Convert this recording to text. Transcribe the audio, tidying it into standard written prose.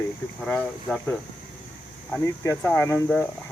ते फराळ जातं आणि त्याचा आनंद.